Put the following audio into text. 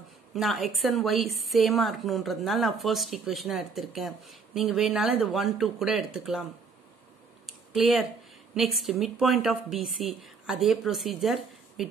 நான் X and Y சேமாக இருக்கணுன்றதுனால நான் ஃபர்ஸ்ட் ஈக்குவேஷனாக எடுத்திருக்கேன். நீங்கள் வேணாலும் இது 1 2 கூட எடுத்துக்கலாம். Clear? Next, mid point of BC, அதே ப்ரொசீஜர். மிட்.